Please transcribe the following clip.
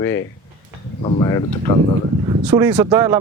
நம்ம எடுத்துகிட்டு வந்தது. சுழி சுத்தம் எல்லாம்.